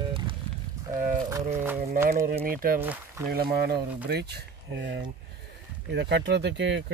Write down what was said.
ஒரு 400 மீட்டர் நீளமான ஒரு பிரிட்ஜ். இதை கட்டுறதுக்கு.